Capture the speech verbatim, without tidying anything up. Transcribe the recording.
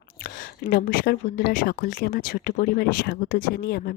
নমস্কার বন্ধুরা, সকলকে আমার ছোট্ট পরিবারে স্বাগত জানিয়ে আমার।